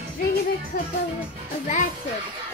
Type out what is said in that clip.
Drinking a cup of acid.